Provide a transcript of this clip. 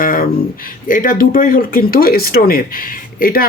এটা দুটোই হল কিন্তু স্টোনের। এটা।